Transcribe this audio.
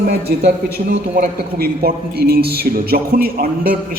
Match জেতার পেছনেও তোমার একটা খুব ইম্পর্টেন্ট ইনিংস ছিল, যখনই আন্ডার।